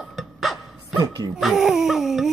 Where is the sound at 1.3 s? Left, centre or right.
Centre.